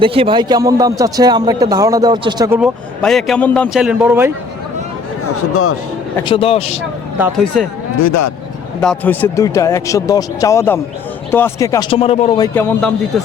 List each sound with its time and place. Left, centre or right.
0.0 s a man's voice: right
2.6 s speech: centre
5.2 s speech: left
6.1 s a man's voice: centre
7.2 s speech: centre
7.9 s speech: left
8.8 s speech: centre; by 12.5 s left
12.5 s speech: centre